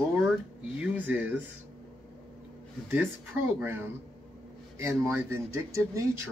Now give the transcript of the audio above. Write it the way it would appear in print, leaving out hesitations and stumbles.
Lord uses this program and my vindictive nature.